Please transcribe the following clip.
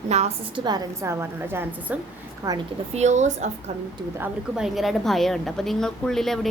Narcissist parents ആവാനുള്ള ചാൻസസും കാണിക്കുന്നു. Fears of coming to, അവർക്ക് ഭയങ്കരമായിട്ട് ഭയമുണ്ട്. അപ്പോൾ നിങ്ങൾക്കുള്ളിൽ എവിടെ